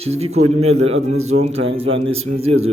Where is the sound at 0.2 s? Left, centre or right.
Right.